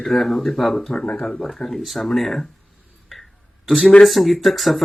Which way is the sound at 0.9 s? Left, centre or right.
Centre.